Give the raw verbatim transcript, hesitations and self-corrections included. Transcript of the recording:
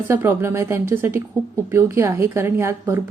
Problem आहे त्यांच्यासाठी खूप उपयोगी आहे, कारण यात भरपूर.